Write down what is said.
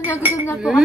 Na gutom na po.